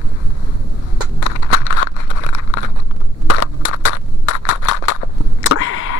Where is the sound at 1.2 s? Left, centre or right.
Left.